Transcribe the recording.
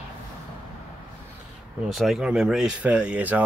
Well, so you got to remember it is 30 years old.